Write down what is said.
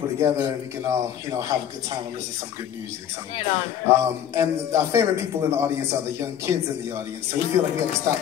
Together and we can all, have a good time and listen to some good music. So, Right on. And our favorite people in the audience are the young kids in the audience. So we feel like we have to stop.